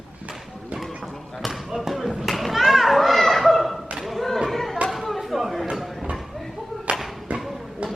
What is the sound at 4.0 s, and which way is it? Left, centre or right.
Chatter, centre.